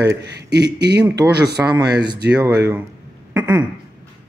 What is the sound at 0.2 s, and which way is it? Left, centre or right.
Speech, right.